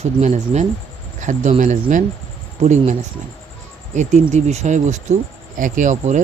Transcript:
ওষুধ ম্যানেজমেন্ট, খাদ্য management, brooding management, এই তিনটি বিষয়বস্তু একে অপরের।